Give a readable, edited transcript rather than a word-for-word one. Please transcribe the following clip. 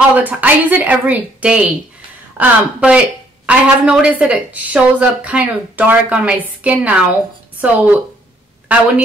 All the time. I use it every day. But I have noticed that it shows up kind of dark on my skin now. So I would need